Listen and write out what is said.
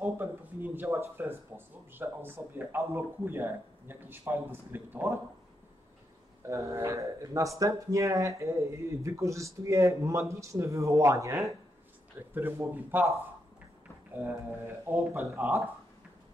Open powinien działać w ten sposób, że on sobie allokuje jakiś file descriptor, następnie wykorzystuje magiczne wywołanie, które mówi path open at.